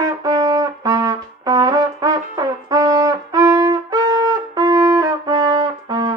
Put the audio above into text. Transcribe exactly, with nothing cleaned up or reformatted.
(no speech)